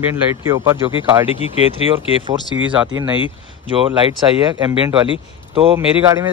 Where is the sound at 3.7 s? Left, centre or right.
Centre.